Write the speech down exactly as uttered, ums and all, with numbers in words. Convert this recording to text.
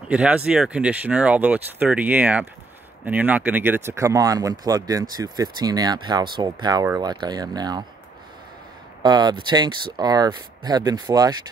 It has the air conditioner, although it's thirty amp, and you're not gonna get it to come on when plugged into fifteen amp household power like I am now. Uh, the tanks are have been flushed.